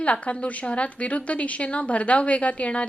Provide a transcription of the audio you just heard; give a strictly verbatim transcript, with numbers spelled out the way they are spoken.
लाखांदूर शहरात विरुद्ध दिशेनं भरधाव वेगात येणाऱ्या.